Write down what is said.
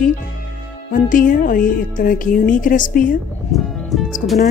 बनती है और ये एक तरह की यूनिक रेसिपी है। इसको बनाने।